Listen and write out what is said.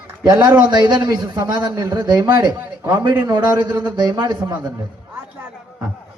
ಎಲ್ಲಾರು ಒಂದ್ 5 ನಿಮಿಷ ಸಮಾಧಾನ ಇಲ್ರಿ ದಯಮಾಡಿ. ಕಾಮಿಡಿ ನೋಡೋರಿದ್ರಂದ್ರೆ ದಯಮಾಡಿ ಸಮಾಧಾನ ಇಲ್ರಿ. ಹಾ.